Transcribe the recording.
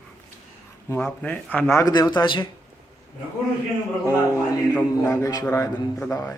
હું આપને આ નાગ દેવતા છે. ઓમ રમ નાગેશ્વરાય ધન પ્રદાય.